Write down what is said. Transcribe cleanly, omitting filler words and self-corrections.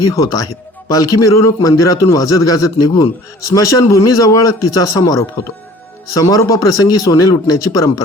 होत आहेत. पालखी मिरवणूक मंदिरातून वाजत गाजत निघून स्मशानभूमीजवळ तिचा समारोप होतो. समारोपाप्रसंगी सोने लुटण्याची परंपरा.